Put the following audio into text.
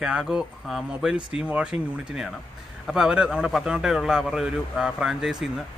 കാഗോ mobile steam washing യൂണിറ്റിനെയാണ്. അപ്പോൾ അവർ നമ്മുടെ പത്തനംതിട്ടയിലുള്ള അവരുടെ ഒരു ഫ്രാഞ്ചൈസിയിൽ നിന്ന്